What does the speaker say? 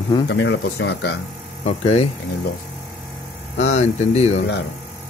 Cambiaron la posición acá. Ok. En el 2. Ah, entendido. Claro.